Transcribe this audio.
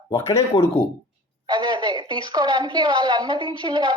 ఒక్కడే కొడుకు. అదే అదే తీసుకోవడానికి వాళ్ళు అనుమతించింది.